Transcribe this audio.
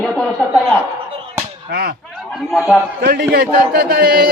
हा, चल, ठीक आहे, चल चल चल.